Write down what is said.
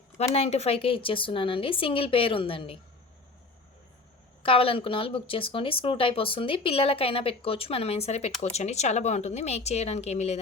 195కే ఇచ్చేస్తున్నానండి. Single పేర్ ఉందండి. కావాలనుకున్న వాళ్ళు బుక్ చేసుకోండి. స్క్రూ టైప్ వస్తుంది. పిల్లలకైనా పెట్టుకోవచ్చు, మనమైనా సరే పెట్టుకోవచ్చు అండి. చాలా బాగుంటుంది. మేక్ చేయడానికి ఏమీ లేదు.